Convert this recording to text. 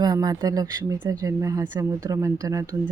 माता लक्ष्मीचा जन्म हा समुद्र मंथनातून.